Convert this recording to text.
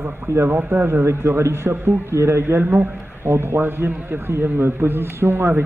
Avoir pris l'avantage avec le rallye Chapeau qui est là également en troisième, quatrième position avec.